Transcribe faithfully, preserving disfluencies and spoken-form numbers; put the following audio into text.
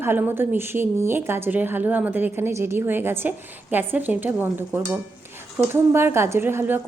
ভালো মতো মিশিয়ে নিয়ে গাজরের হালুয়া আমাদের এখানে রেডি হয়ে গেছে। গ্যাসের ফ্লেমটা বন্ধ করব। প্রথমবার গাজরের হালুয়া।